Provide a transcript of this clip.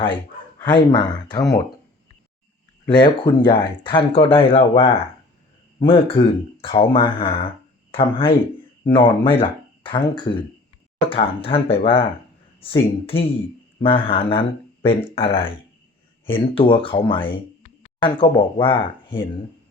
ยให้มาทั้งหมด แล้วคุณยายท่านก็ได้เล่าว่า เมื่อคืนเขามาหาทำให้นอนไม่หลับทั้งคืน ก็ถามท่านไปว่า สิ่งที่มาหานั้นเป็นอะไร เห็นตัวเขาไหม ท่านก็บอกว่าเห็น